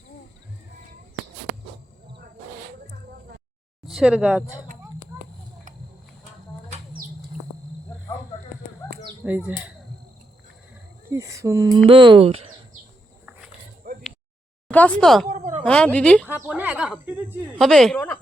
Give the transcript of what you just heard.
উচ্ছের গাছ, এই যে কি সুন্দর গাছ তো। হ্যাঁ দিদি, হবে।